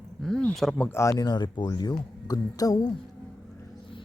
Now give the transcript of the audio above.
Sarap mag-ani ng repolyo. Ganda oh.